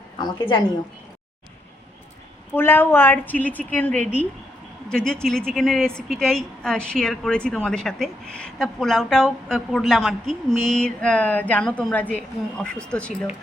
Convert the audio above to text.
আমাকে জানিও। পোলাও আর chilli chicken ready. যদিও চিলি চিকেনের রেসিপিটাই শেয়ার করেছি তোমাদের সাথে, তা পোলাওটাও করলাম আর কি। মেয়ের জানো তোমরা যে অসুস্থ ছিল।